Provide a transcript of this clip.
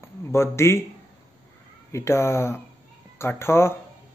ବଦି, ଇଟା କାଠ।